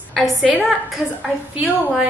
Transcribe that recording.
I say that because I feel like